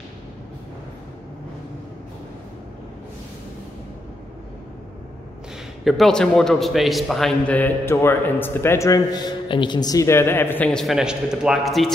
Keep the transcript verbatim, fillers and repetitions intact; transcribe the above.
Your built-in wardrobe space behind the door into the bedroom, and you can see there that everything is finished with the black detail.